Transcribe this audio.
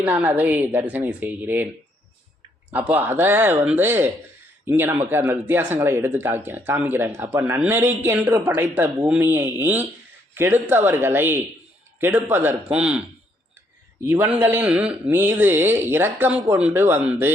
நான் அதை தரிசனம் செய்கிறேன். அப்போ அதை வந்து இங்கே நமக்கு அந்த வித்தியாசங்களை எடுத்து காமிக்கிறாங்க. அப்போ நன்னெறிக்கென்று படைத்த பூமியை கெடுத்தவர்களை கெடுப்பதற்கும் இவன்களின் மீது இரக்கம் கொண்டு வந்து.